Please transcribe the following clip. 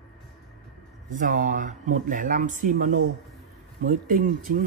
Giò 105 Shimano mới tinh chính.